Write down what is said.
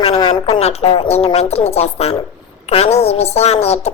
మనం అనుకున్నట్లు నిన్ను మంత్రిని చేస్తాను. కానీ ఈ విషయాన్ని ఎట్టి